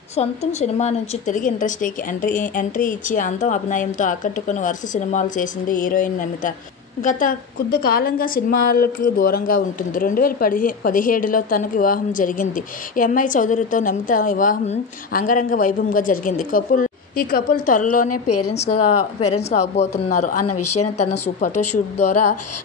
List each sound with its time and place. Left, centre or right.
0.1 s a woman's voice: left
18.1 s speech: left
18.5 s a woman's voice: left
20.4 s speech: left
21.0 s a woman's voice: left